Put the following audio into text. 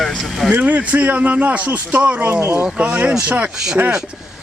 Міліція на нашу сторону, а іншак гет.